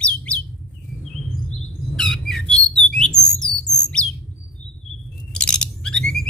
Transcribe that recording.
(no speech)